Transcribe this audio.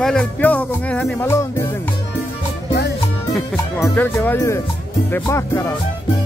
Baila el piojo con ese animalón, dicen. Como aquel que va allí de máscara.